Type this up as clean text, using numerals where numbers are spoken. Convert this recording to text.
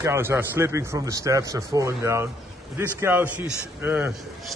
Cows are slipping from the steps and falling down. This cow, she's